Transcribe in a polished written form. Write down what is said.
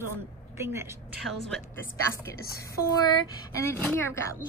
Little thing that tells what this basket is for. And then in here I've got